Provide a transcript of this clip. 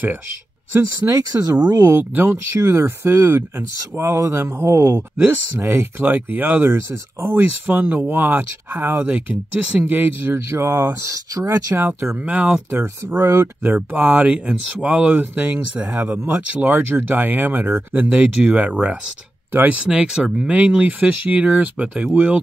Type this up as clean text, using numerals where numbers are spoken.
fish. Since snakes as a rule don't chew their food and swallow them whole, this snake, like the others, is always fun to watch how they can disengage their jaw, stretch out their mouth, their throat, their body, and swallow things that have a much larger diameter than they do at rest. Dice snakes are mainly fish eaters, but they will